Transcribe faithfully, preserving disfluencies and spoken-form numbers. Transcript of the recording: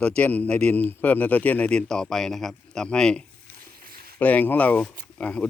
โตรเจนในดิน เพิ่มไนโตรเจนในดินต่อไปนะครับทำให้ แปลงของเราอ่า